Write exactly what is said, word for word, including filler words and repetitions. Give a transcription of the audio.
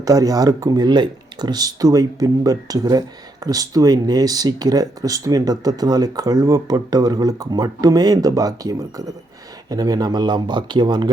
யாருக்கும் இல்லை. கிறிஸ்துவை பின்பற்றுகிற, கிறிஸ்துவை நேசிக்கிற, கிறிஸ்துவின் இரத்தத்தினாலே கழுவப்பட்டவர்களுக்கு மட்டுமே இந்த பாக்கியம் இருக்கிறது. எனவே நாம் எல்லாம் பாக்கியவான்கள்.